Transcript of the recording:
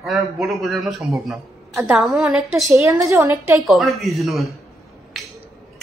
আর বলে বোঝানো সম্ভব না। আর দামও অনেকটা, সেই আন্দাজে অনেকটাই কম, অনেক রিজনেবল।